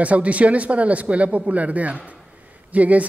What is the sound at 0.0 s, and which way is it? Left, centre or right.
A man's voice, right.